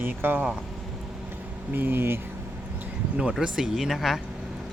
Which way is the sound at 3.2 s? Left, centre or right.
Centre.